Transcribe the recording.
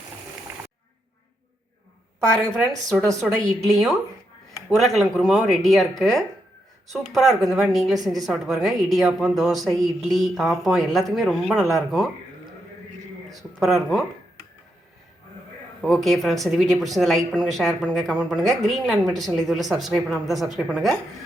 பாருங்கள் ஃப்ரெண்ட்ஸ், சுட சுட இட்லியும் உருளைக்கிழங்கு குருமாவும் ரெடியாக இருக்குது. சூப்பராக இருக்கும். இந்த மாதிரி நீங்களும் செஞ்சு சாப்பிட்டு பாருங்கள். இடியாப்பம், தோசை, இட்லி, ஆப்பம் எல்லாத்துக்குமே ரொம்ப நல்லாயிருக்கும். சூப்பராக இருக்கும். ஓகே ஃப்ரெண்ட்ஸ், இந்த வீடியோ பிடிச்சிருந்தா லைக் பண்ணுங்கள், ஷேர் பண்ணுங்கள், கமெண்ட் பண்ணுங்கள். க்ரீன் லேண்ட் மெடிசன் இதுல சப்ஸ்கிரைப் பண்ணாமல் தான் சப்ஸ்கிரைப் பண்ணுங்கள்.